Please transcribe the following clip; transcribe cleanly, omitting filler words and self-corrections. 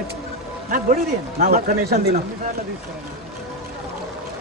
నాకు గొడుగు తీయండి. నా ఒక్క నిమిషం తిను.